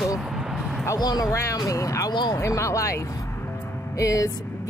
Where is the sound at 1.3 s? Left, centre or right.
Left.